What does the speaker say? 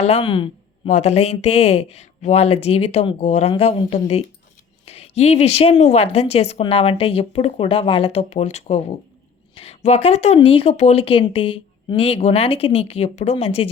కాలం మొదలైతే వాళ్ళ జీవితం ఘోరంగా ఉంటుంది. ఈ విషయం నువ్వు అర్థం చేసుకున్నావంటే ఎప్పుడు కూడా వాళ్ళతో పోల్చుకోవు. ఒకరితో నీకు పోలికేంటి? నీ గుణానికి నీకు ఎప్పుడూ మంచి.